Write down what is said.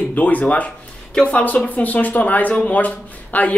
2, eu acho, que eu falo sobre funções tonais, eu mostro aí.